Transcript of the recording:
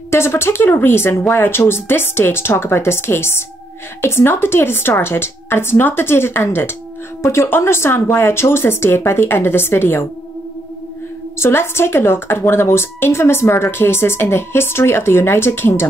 There's a particular reason why I chose this date to talk about this case. It's not the date it started, and it's not the date it ended, but you'll understand why I chose this date by the end of this video. So let's take a look at one of the most infamous murder cases in the history of the United Kingdom.